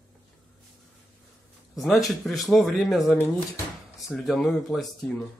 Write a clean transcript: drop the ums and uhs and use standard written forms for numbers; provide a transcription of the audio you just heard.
Значит, пришло время заменить слюдяную пластину.